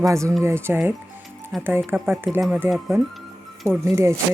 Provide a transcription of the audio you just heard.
भाजून घ्यायच्या आहेत. आता एका पातेल्यामध्ये आपण फोडणी द्यायची आहे.